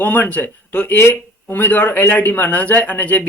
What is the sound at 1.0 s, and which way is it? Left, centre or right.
A man's voice, left.